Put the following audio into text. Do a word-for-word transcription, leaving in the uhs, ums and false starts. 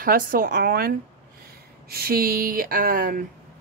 Hustle On. She um,